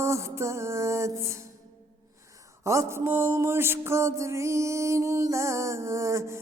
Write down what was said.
Vahdet. Hatmolmuş kadrinle.